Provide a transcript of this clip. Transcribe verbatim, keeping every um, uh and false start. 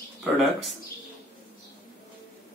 Products.